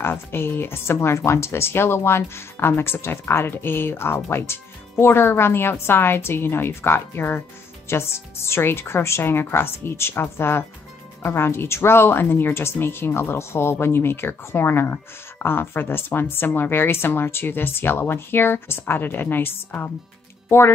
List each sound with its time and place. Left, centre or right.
0.0 s speech: left